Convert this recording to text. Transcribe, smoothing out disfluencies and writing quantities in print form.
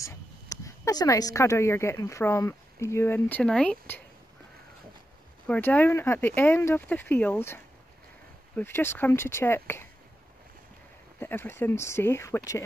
That's a nice cuddle you're getting from Ewan tonight. We're down at the end of the field. We've just come to check that everything's safe, which it